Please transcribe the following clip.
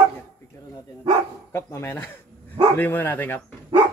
Picture natin. Kap, mamaya na. Tuloy muna natin, Kap.